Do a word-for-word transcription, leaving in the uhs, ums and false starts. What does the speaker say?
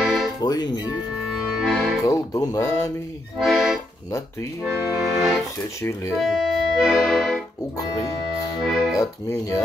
Твой мир колдунами на тысячи лет укрыт от меня.